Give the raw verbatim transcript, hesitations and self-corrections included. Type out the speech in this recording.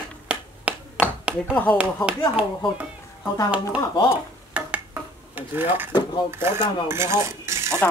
你个后后啲后后后大老母啊，包。只要后包单了，我好。